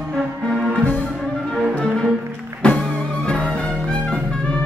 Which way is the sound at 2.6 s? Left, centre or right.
Centre.